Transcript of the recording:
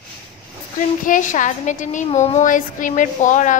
Ice cream খেয়ে স্বাদ মেটেনি, মোমো আইসক্রিমের পর।